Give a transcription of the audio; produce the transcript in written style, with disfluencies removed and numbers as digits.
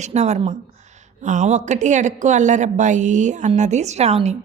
కృష్ణవర్మ. ఆ ఒక్కటి అడుక్కు అల్లరబ్బాయి అన్నది శ్రావణి.